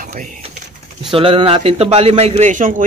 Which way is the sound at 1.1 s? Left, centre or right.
Right.